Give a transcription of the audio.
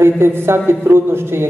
Перейти всякі труднощі.